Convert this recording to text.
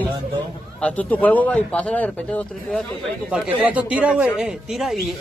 Haz tú tu juego, güey, y pásala de repente dos, tres pegas. Porque ese vato tira, güey, tira y.